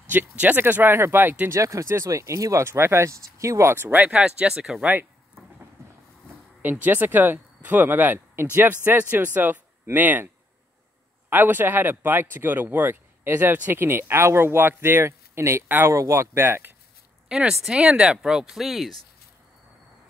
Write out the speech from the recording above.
Jessica's riding her bike, then Jeff comes this way, and he walks right past Jessica, right? And Jessica, oh, my bad. And Jeff says to himself, man, I wish I had a bike to go to work instead of taking an hour walk there and an hour walk back. Understand that, bro, please.